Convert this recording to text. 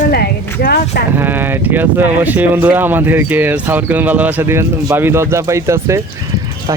হ্যাঁ ঠিক আছে, অবশ্যই বন্ধুরা আমাদেরকে সাপোর্ট করবেন, ভালোবাসা দিবেন। ভাবি লজ্জা পাইতাছে।